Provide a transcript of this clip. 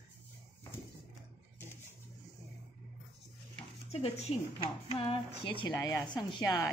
这个庆哈，它写起来呀，上下。